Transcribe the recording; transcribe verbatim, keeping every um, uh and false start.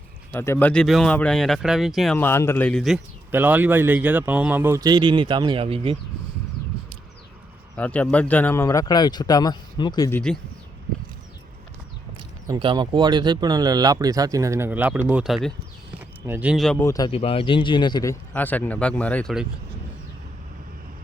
તો તે બધી ભેહું આપણે અહીંયા રખડાવી છે. આમાં અંદર લઈ લીધી. પહેલાં ઓલી બાજુ લઈ ગયા હતા, પણ આમાં બહુ ચેરીની તામણી આવી ગઈ. અત્યારે બધાને આમાં રખડાવી છૂટામાં મૂકી દીધી, કેમ કે આમાં કુવાડી થઈ પણ એટલે લાપડી થતી નથી, નકર લાપડી બહુ થતી ને ઝીંઝવા બહુ થતી, પણ હવે ઝીંઝી નથી રહી. આ સાઈડના ભાગમાં રહી થોડીક.